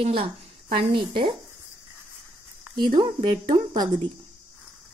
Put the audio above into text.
ஓகேங்களா? பண்ணிட்டு இதுவும் வெட்டும் பகுதி.